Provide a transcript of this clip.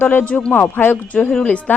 দলের যুগ্ম আহ্বায়ক জহিরুল ইসলাম।